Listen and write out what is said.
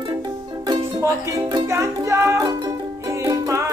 Smoking ganja in my